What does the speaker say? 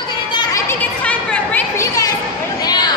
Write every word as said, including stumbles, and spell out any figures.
Good at that. I think it's time for a break for you guys. Now.